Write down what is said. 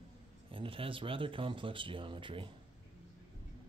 And it has rather complex geometry.